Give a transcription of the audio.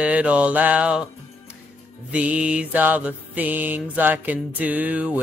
It all out. These are the things I can do.